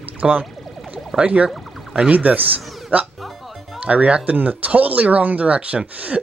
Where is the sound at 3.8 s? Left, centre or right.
Right.